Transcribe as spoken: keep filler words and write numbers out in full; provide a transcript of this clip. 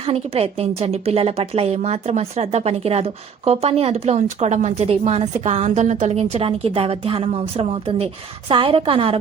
ప్రయత్నించండి. పిల్లల పట్ల ఏమాత్రం అశ్రద్ధ పనికిరాదు. కోపాన్ని అదుపులో ఉంచుకోవడం మంచిది. మానసిక ఆందోళన తొలగించడానికి దైవధ్యానం అవసరమవుతుంది. శారీరక అనారోగ్య.